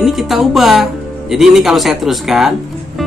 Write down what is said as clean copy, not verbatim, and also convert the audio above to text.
Ini kita ubah. Jadi ini kalau saya teruskan.